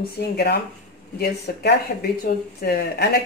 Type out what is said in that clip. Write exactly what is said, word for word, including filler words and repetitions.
خمسين غرام ديال السكر. حبيتو ت... أنا.